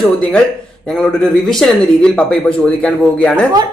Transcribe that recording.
ചോദ്യങ്ങൾ ഞങ്ങളോടൊരു റിവിഷൻ എന്ന രീതിയിൽ പപ്പ ഇപ്പോൾ ചോദിക്കാൻ പോവുകയാണ്.